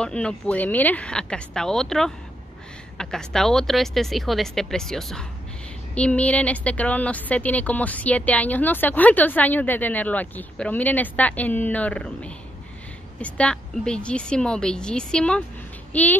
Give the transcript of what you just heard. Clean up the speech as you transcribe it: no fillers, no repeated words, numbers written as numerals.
No pude. Miren, acá está otro. Acá está otro. Este es hijo de este precioso. Y miren, este creo, no sé, tiene como 7 años. No sé cuántos años de tenerlo aquí. Pero miren, está enorme. Está bellísimo, bellísimo. Y